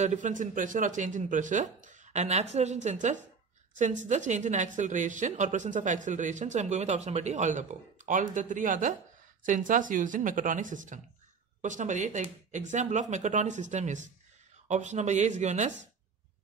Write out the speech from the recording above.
Difference in pressure or change in pressure, and acceleration sensors sense the change in acceleration or presence of acceleration. So I'm going with option number D, all the above. All the three are the sensors used in mechatronic system. Question number 8, example of mechatronic system is, option number A is given as